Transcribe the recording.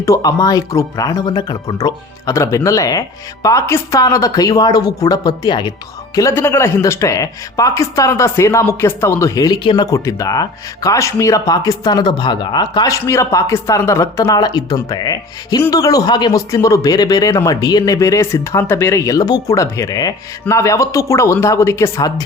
ಅಮಾಯಕರು ಪ್ರಾಣವನ್ನ ಕಳ್ಕೊಂಡ್ರು. ಅದರ ಬೆನ್ನಲ್ಲೇ ಪಾಕಿಸ್ತಾನದ ಕೈವಾಡವೂ ಕೂಡ ಪತ್ತೆಯಾಗಿತ್ತು. ಕೆಲ ದಿನಗಳ ಹಿಂದಷ್ಟೇ ಪಾಕಿಸ್ತಾನದ ಸೇನಾ ಮುಖ್ಯಸ್ಥ ಒಂದು ಹೇಳಿಕೆಯನ್ನ ಕೊಟ್ಟಿದ್ದ. ಕಾಶ್ಮೀರ ಪಾಕಿಸ್ತಾನದ ಭಾಗ, ಕಾಶ್ಮೀರ ಪಾಕಿಸ್ತಾನದ ರಕ್ತನಾಳ ಇದ್ದಂತೆ, ಹಿಂದೂಗಳು ಹಾಗೆ ಮುಸ್ಲಿಮರು ಬೇರೆ ಬೇರೆ, ನಮ್ಮ DNA ಬೇರೆ, ಸಿದ್ಧಾಂತ ಬೇರೆ, ಎಲ್ಲವೂ ಕೂಡ ಬೇರೆ, ನಾವ್ಯಾವತ್ತೂ ಕೂಡ ಒಂದಾಗೋದಿಕ್ಕೆ ಸಾಧ್ಯ.